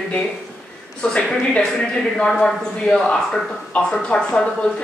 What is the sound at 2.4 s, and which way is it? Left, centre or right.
Speech, centre.